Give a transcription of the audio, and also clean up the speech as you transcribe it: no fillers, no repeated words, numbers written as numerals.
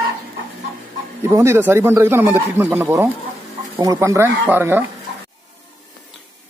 இப்போ வந்து இதை சரி பண்ணுறதுக்கு தான் நம்ம இந்த ட்ரீட்மெண்ட் பண்ண போகிறோம். உங்களுக்கு பண்ணுறேன் பாருங்கள்.